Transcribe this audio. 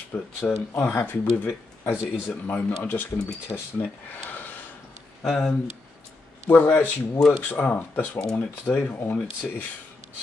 But I'm happy with it as it is at the moment. I'm just going to be testing it. Whether it actually works, that's what I want it to do. I want it to, if